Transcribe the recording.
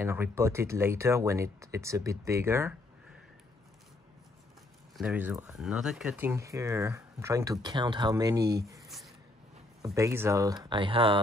And repot it later when it's a bit bigger. There is another cutting here. I'm trying to count how many basil I have.